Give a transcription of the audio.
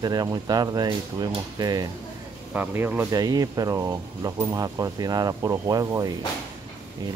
Era muy tarde y tuvimos que salirlos de ahí, pero los fuimos a cocinar a puro fuego y.